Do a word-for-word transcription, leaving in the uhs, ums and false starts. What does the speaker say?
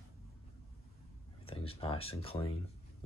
Everything's nice and clean.